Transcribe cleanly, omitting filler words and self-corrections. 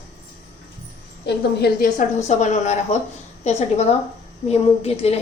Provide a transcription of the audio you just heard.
एकदम हेल्दी असा डोसा बनवणार आहोत. त्यासाठी बघा, मी हे मूग घेतलेले.